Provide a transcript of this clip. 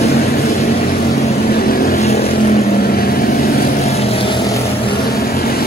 (no speech)